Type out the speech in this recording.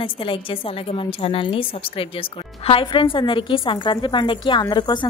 నచ్చితే లైక్ చేసి అలాగే మన ఛానల్ని సబ్స్క్రైబ్ చేసుకోండి. హాయ్ ఫ్రెండ్స్, అందరికీ సంక్రాంతి పండగకి అందరి కోసం.